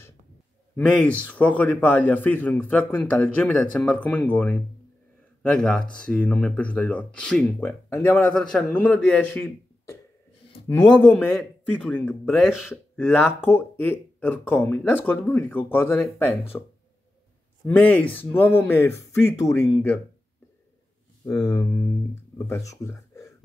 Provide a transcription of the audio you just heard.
Mace, Fuoco di Paglia, featuring Frah Quintale, Jamie Tezza e Marco Mengoni. Ragazzi, non mi è piaciuta, gli do 5. Andiamo alla traccia numero 10. Nuovo Me featuring Bresh, Laco e Rkomi. L'ascolto e vi dico cosa ne penso. Mace, Nuovo Me featuring l'ho perso, scusate.